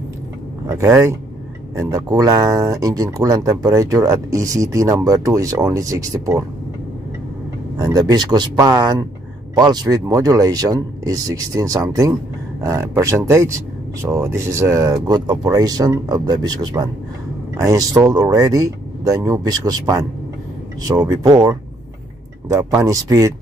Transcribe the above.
Okay, and the coolant, engine coolant temperature at ECT number 2 is only 64. And the viscous fan pulse width modulation is 16 something percentage. So this is a good operation of the viscous fan. I installed already the new viscous fan. So before, the fan speed